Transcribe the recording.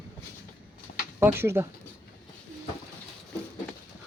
Bak şurada.